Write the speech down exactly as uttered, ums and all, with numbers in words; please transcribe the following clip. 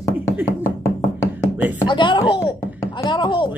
Listen. I got a hole. I got a hole.